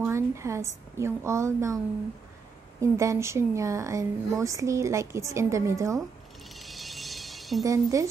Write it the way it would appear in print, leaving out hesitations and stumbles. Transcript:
One has yung all ng indention niya and mostly like it's in the middle. And then this